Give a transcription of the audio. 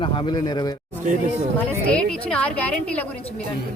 హామీలు నెరవేరు. మన స్టేట్ ఇచ్చిన 6 గ్యారంటీల గురించి మీరు అంటున్నారు.